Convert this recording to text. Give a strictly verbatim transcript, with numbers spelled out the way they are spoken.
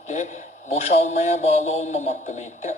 Boşalmaya bağlı olmamakla birlikte.